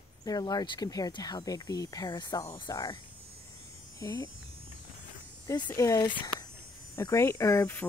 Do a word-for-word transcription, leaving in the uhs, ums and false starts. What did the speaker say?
They're large compared to how big the parasols are. Okay. This is a great herb for